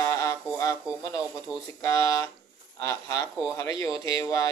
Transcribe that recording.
āgū āgū manopadūsikā. Athāgū harayo devā